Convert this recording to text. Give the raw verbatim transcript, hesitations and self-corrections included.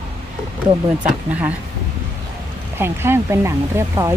ตัวมือจับนะคะ แผงข้างเป็นหนังเรียบร้อย